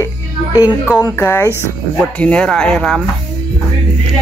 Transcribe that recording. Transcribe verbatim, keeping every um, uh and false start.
Ingkung guys, wedine ra eram.